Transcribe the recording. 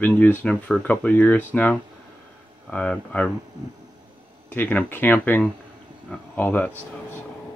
Been using them for a couple of years now. I've taken them camping, all that stuff. So.